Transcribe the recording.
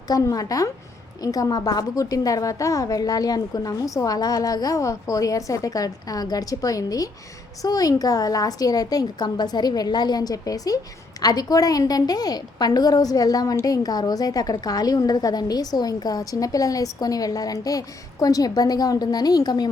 అనమాట. ఇంకా మా బాబు పుట్టిన తర్వాత వెళ్ళాలి అనుకున్నాము. సో అలా అలాగా 4 ఇయర్స్ అయితే గడిచిపోయింది. సో ఇంకా లాస్ట్ ఇయర్ అయితే ఇంకా కంపల్సరీ వెళ్ళాలి అని చెప్పేసి, అది కూడా ఏంటంటే పండుగ రోజు వెళ్దామంటే ఇంకా ఆ రోజు అయితే అక్కడ ఖాళీ ఉండదు కదండి. సో ఇంకా చిన్నపిల్లల్ని వేసుకొని వెళ్ళాలంటే కొంచెం ఇబ్బందిగా ఉంటుందని ఇంకా మేము.